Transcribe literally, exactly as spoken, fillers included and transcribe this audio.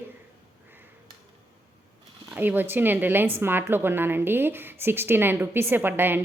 ఇవి వచ్చి నేను రిలయన్స్ స్మార్ట్లో కొన్నానండి. సిక్స్టీ నైన్ రూపీసే పడ్డాయండి.